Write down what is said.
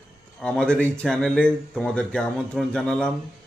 আমাদের এই চ্যানেলে তোমাদেরকে আমন্ত্রণ জানালাম।